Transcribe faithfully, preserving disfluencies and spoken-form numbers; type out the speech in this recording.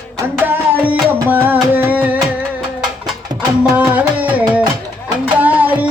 அங்காளி அம்மாவே, அம்மாவே, அங்காளி.